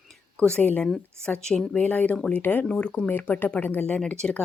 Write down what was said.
குசேலன், சச்சின், வேலாயுதம் உள்ளிட்ட 100க்கும் மேற்பட்ட படங்களில் நடிச்சிருக்காங்க.